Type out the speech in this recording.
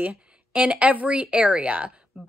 in every area.